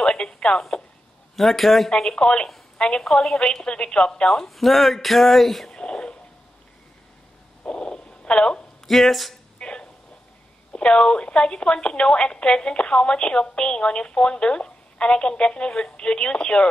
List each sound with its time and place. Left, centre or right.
0.0 s radio: centre
1.3 s speech: centre
2.0 s a woman's voice: left
4.3 s speech: centre
5.7 s a sound: left
7.6 s a sound: left
8.8 s speech: centre
9.6 s a sound: left
10.7 s a woman's voice: left